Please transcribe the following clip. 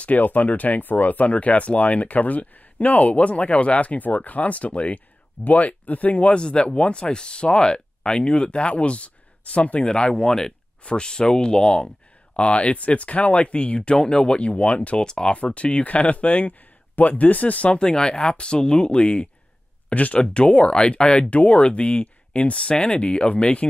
Scale Thundertank for a Thundercats line that covers it? No, it wasn't like I was asking for it constantly. But the thing was is that once I saw it, I knew that that was something that I wanted for so long. It's kind of like the you don't know what you want until it's offered to you kind of thing. But this is something I absolutely just adore. I adore the insanity of making